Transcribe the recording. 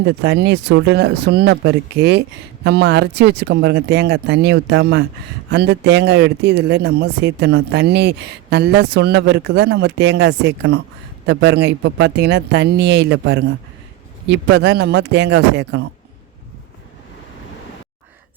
இந்த தண்ணி சுண்ண பிறகு நம்ம அரைச்சி வச்சுருக்கோம் பாருங்கள் தேங்காய், தண்ணி ஊற்றாமல் அந்த தேங்காய் எடுத்து இதில் நம்ம சேர்த்தணும். தண்ணி நல்லா சுண்ண பிறகு தான் நம்ம தேங்காய் சேர்க்கணும். இதை பாருங்கள், இப்போ பார்த்தீங்கன்னா தண்ணியே இல்லை பாருங்கள். இப்போ தான் நம்ம தேங்காய் சேர்க்கணும்.